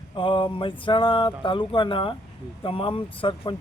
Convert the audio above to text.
મહેસાણા તાલુકાના તમામ સરપંચ.